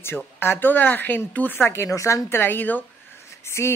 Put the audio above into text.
A toda la gentuza que nos han traído, sí.